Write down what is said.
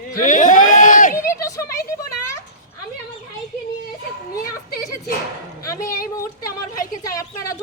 মিনিটও সময় দিব না। আমি আমার ভাইকে নিয়ে আসতে এসেছি। আমি এই মুহূর্তে আমার ভাইকে চাই। আপনারা।